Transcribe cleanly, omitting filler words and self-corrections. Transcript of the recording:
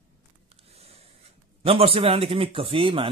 Number 7 عندي كلمة كافيه.